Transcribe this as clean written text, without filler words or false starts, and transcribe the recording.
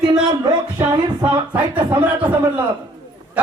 व्यक्तींना लोकशाहीर साहित्य सम्राट असं म्हणलं जातं.